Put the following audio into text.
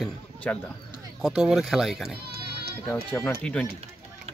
চাকদা। কত বড় খেলা এখানে? এটা হচ্ছে আপনার টি-20।